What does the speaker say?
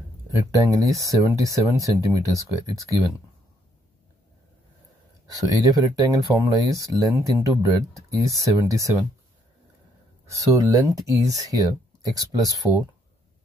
Rectangle is 77 centimeter square. It's given. So area of a rectangle formula is length into breadth is 77. So length is here x plus 4.